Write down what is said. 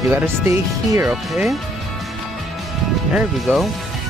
You got to stay here, okay? There we go.